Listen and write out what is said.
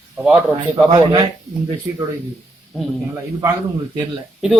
Wardrobes, cupboard. இந்த ஷீட்டோட இது ஓகேங்களா? இது பார்க்கறது உங்களுக்கு தெரியல. இது.